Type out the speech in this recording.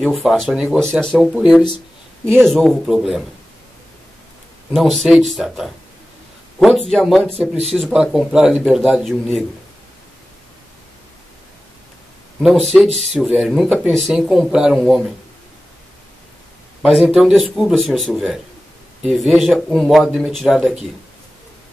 Eu faço a negociação por eles e resolvo o problema. Não sei, disse Tatá. Quantos diamantes é preciso para comprar a liberdade de um negro? Não sei, disse Silvério, nunca pensei em comprar um homem. Mas então descubra, Sr. Silvério, e veja um modo de me tirar daqui.